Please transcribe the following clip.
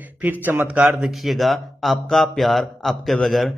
फिर चमत्कार देखिएगा, आपका प्यार आपके बगैर।